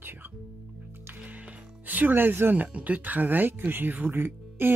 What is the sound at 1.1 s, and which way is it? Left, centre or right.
Music, right.